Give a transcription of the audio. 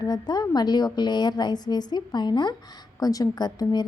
తర్వాత మళ్ళీ ఒక లేయర్ రైస్ వేసి పైన కొంచెం కొత్తిమీర.